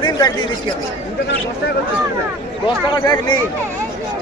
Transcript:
দিন ব্যাগ দিয়ে দিচ্ছি আমি। 10 টাকা ব্যাগ নেই।